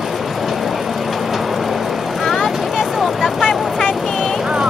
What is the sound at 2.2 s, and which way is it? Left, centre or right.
Vehicle, centre.